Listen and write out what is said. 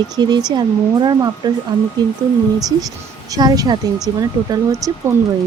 দেখিয়ে দিয়েছি। আর মোহরার মাপটা আমি কিন্তু নিয়েছি 7.5 ইঞ্চি, মানে টোটাল হচ্ছে 15 ইঞ্চি।